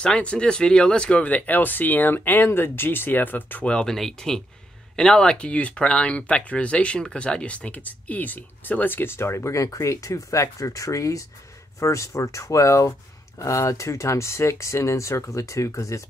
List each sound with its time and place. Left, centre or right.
0.0 s speech: centre
3.7 s speech: centre; by 16.0 s left